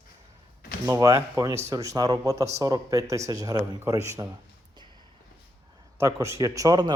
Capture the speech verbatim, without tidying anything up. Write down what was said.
Нове, повністю ручна робота, сорок п'ять тисяч гривень, коричневе. Також є чорне.